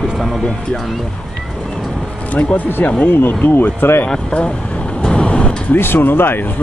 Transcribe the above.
Che stanno gonfiando. Ma in quanti siamo? 1, 2, 3, 4. Lì sono, dai.